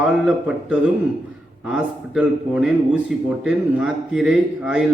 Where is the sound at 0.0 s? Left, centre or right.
Centre.